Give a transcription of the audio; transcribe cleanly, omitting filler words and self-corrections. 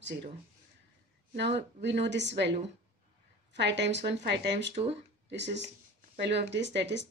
0. Now we know this value, 5 times 1, 5 times 2, this is value of this, that is.